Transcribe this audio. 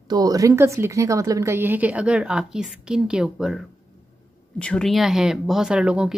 तो रिंकल्स लिखने का मतलब इनका ये है कि अगर आपकी स्किन के ऊपर झुर्रियाँ हैं, बहुत सारे लोगों की।